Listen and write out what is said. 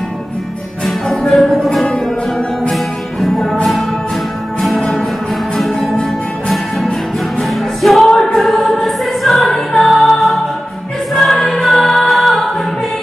Of the goodness of God. Your goodness is running after, is running after me.